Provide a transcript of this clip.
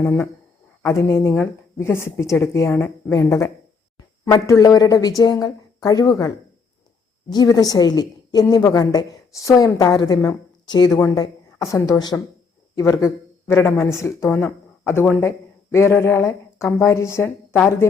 അതിനെ നിങ്ങൾ വികസിപ്പിച്ചെടുക്കുകയാണ് വേണ്ടത്. മറ്റുള്ളവരുടെ വിജയങ്ങൾ, കഴിവുകൾ, ജീവിതശൈലി എന്നിവ കണ്ട് സ്വയം താരതമ്യം ചെയ്തുകൊണ്ട് അസന്തോഷം ഇവരുടെ മനസ്സിൽ തോന്നാം. അതുകൊണ്ട് വേറൊരാളെ കമ്പാരിസൺ, താരതമ്യം.